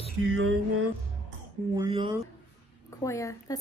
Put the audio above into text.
Kiowa, Koya. Koya.